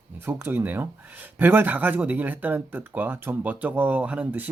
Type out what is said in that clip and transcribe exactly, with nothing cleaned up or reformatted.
소극적인 내용. 별걸 다 가지고 내기를 했다는 뜻과 좀 멋쩍어 하는 듯이.